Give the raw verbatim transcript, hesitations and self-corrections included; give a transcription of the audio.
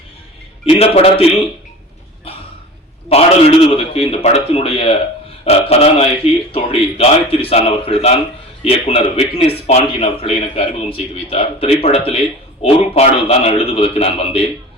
இந்த படத்தில் பாடல் எழுதுவதற்கு இந்த படத்தினுடைய அஹ், கதாநாயகி தோழி காயத்ரி சான் அவர்கள் தான் இயக்குனர் விக்னேஷ் பாண்டியன் அவர்களை எனக்கு அறிமுகம் செய்து வைத்தார். திரைப்படத்திலே ஒரு பாடல் தான் எழுதுவதற்கு நான் வந்தேன்.